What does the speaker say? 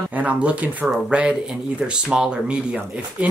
And I'm looking for a red in either small or medium. If